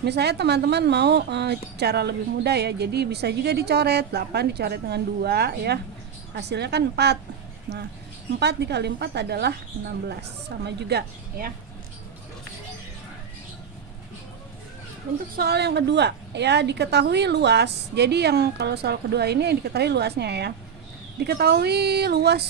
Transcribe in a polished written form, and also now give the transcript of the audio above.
Misalnya teman-teman mau cara lebih mudah ya, jadi bisa juga dicoret 8 dicoret dengan 2 ya. Hasilnya kan 4. Nah, 4 dikali 4 adalah 16, sama juga ya. Untuk soal yang kedua ya, diketahui luas. Jadi yang kalau soal kedua ini yang diketahui luasnya ya. Diketahui luas